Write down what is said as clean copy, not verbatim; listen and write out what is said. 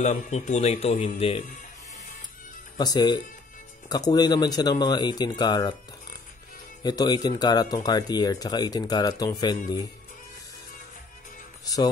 Alam kung tunay ito o hindi. Kasi kakulay naman siya ng mga 18 karat. Ito 18 karat tong Cartier, tsaka 18 karat tong Fendi. So,